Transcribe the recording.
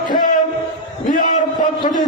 বিয়ার পদ্ধতি।